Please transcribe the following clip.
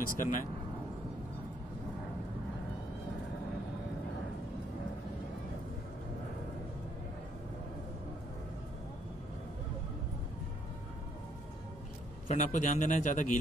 Mix करना है। Friend आपको ध्यान देना है ज़्यादा गीला।